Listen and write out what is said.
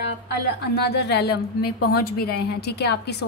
आप अनदर रेलम में पहुंच भी रहे हैं, ठीक है। आपकी सोल।